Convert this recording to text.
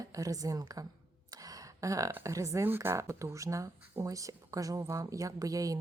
Резинка. Резинка потужна. Ось покажу вам, як би я її.